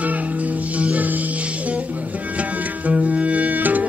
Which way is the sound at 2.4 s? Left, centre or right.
Right.